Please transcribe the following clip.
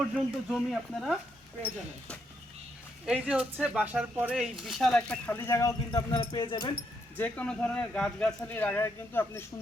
পর্যন্ত জমি আপনারা পেয়ে যাবেন। এই যে হচ্ছে বাসার পরে এই বিশাল একটা খালি জায়গাও কিন্তু আপনারা পেয়ে যাবেন। যে কোনো ধরনের গাছগাছালি লাগায় কিন্তু আপনি।